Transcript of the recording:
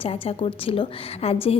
চা চা করছিল। আর যেহেতু